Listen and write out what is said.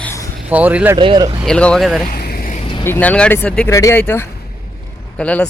ಅವರಿಲ್ಲ, driver ಎಲ್ಲಿಗೋ ಹೋಗಿದ್ದಾರೆ. ಈಗ ನನ್ನ ಗಾಡಿ ಸದ್ಯಕ್ಕೆ ರೆಡಿ ಆಯಿತು. ಕಲ್ಲೆಲ್ಲ.